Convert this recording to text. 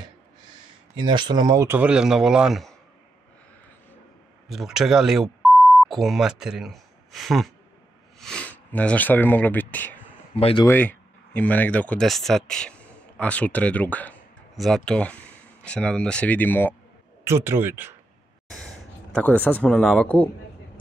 I nešto nam auto vrljav na volanu. Zbog čega li je u p***ku materinu? Ne znam šta bi moglo biti. By the way, ima negde oko 10 sati, a sutra je druga. Zato se nadam da se vidimo sutra ujutru. Tako da sad smo na Navaku.